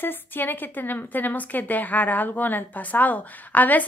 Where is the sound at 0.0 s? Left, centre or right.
Left.